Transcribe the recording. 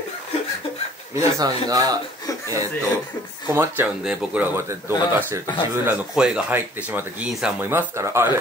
皆さんが、困っちゃうんで、僕らがこうやって動画出してると自分らの声が入ってしまった議員さんもいますから、あれ。